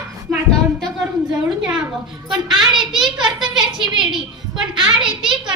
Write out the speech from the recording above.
माझं अंतःकरण जळून यावं, पण आड येते कर्तव्याची वेडी, पण आड येते.